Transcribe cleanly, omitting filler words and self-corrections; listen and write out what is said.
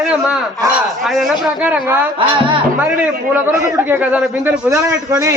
అమ్మా ఆయన అన్న ప్రకారంగా మరి నేను పూల కొరకు ఇప్పటికే కదా బిందెలు భుజాన పెట్టుకొని.